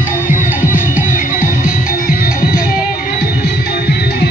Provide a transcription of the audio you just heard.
(no speech)